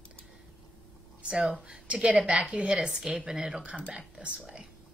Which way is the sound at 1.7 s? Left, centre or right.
Right.